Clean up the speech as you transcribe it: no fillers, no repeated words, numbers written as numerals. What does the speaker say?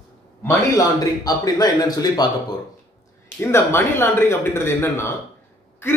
Money laundering அப்படின்னா என்னன்னு சொல்லி பார்க்க போறோம். இந்த மணி லாண்டரிங் அப்படின்றது என்னன்னா,